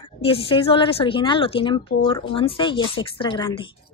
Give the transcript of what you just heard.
16 dólares original, lo tienen por 11 y es extra grande.